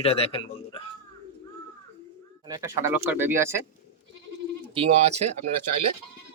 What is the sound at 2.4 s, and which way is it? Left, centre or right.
Speech, centre.